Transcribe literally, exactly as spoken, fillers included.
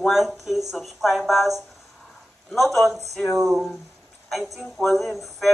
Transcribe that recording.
one K subscribers. Not until I think was in February.